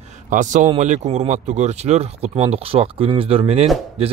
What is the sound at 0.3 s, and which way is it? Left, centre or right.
Speech, right.